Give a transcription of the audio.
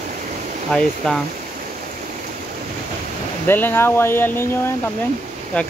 Ahí está. Denle agua ahí al niño, ven, también.